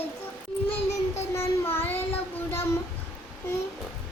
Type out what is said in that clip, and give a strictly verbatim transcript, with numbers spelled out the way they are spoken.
ಇನ್ಮೇಲಿಂದ ನಾನು ಮಾಡಲ್ಲ ಬಿಡಮ್ಮ. ಹ್ಞೂ.